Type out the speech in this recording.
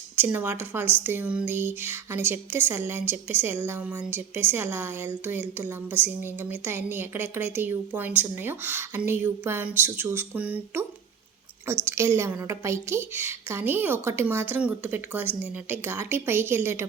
చిన్న water falls ఉంది అని చెప్తే సర్లే అని చెప్పేసి వెళ్దాం అని చెప్పేసి అలా వెళ్తూ వెళ్తూ లంబసింగి ఇంకా మిగతా అన్నీ ఎక్కడెక్కడైతే వ్యూ పాయింట్స్ ఉన్నాయో అన్ని వ్యూ పాయింట్స్ చూసుకుంటూ వెళ్ళామన్నమాట పైకి. కానీ ఒకటి మాత్రం గుర్తుపెట్టుకోవాల్సింది ఏంటంటే ఘాటి పైకి వెళ్ళేటప్పుడు.